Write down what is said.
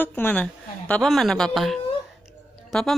Mana? Papa mana papa? Papa.